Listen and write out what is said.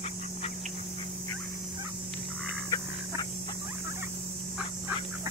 (no speech)